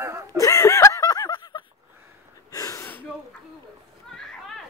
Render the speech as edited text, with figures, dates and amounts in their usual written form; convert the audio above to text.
No, blue.